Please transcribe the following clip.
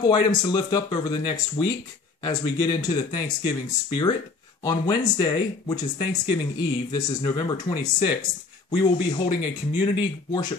Couple items to lift up over the next week as we get into the Thanksgiving spirit. On Wednesday, which is Thanksgiving Eve, this is November 26th, we will be holding a community worship